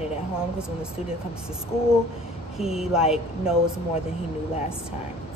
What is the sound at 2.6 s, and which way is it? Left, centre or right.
Speech, centre.